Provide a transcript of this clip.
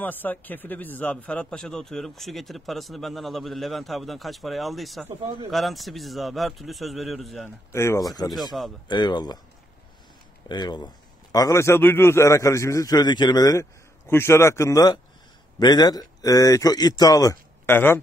Uçamazsa kefili biziz abi. Ferhatpaşa'da oturuyorum. Kuşu getirip parasını benden alabilir. Levent abiden kaç parayı aldıysa garantisi biziz abi. Her türlü söz veriyoruz yani. Sıkıntı Eyvallah kardeşim. yok abi. Eyvallah. Eyvallah. Arkadaşlar duyduğunuz Erhan kardeşimizin söylediği kelimeleri kuşları hakkında beyler çok iddialı Erhan.